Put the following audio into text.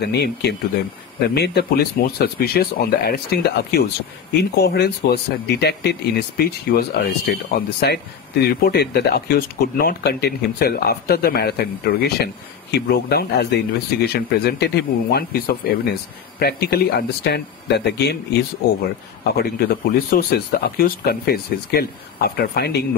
The name came to them. They made the police more suspicious on the arresting the accused. Incoherence was detected in his speech. He was arrested. On the side, they reported that the accused could not contain himself after the marathon interrogation. He broke down as the investigation presented him with one piece of evidence, practically understand that the game is over. According to the police sources, the accused confessed his guilt after finding